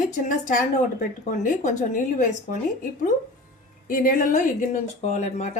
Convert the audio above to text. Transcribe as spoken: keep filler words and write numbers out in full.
చిన్న స్టాండ్ ఒకటి పెట్టుకోండి. కొంచెం నీళ్లు వేసుకొని ఇప్పుడు ఈ నీళ్ళల్లో ఈ గిన్నె ఉంచుకోవాలన్నమాట.